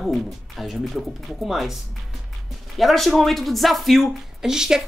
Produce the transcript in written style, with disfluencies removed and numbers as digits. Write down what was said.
Rumo. Aí eu já me preocupo um pouco mais. E agora chegou o momento do desafio. A gente quer que